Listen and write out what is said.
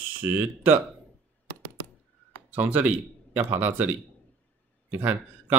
10的，从这里要跑到这里，你看刚。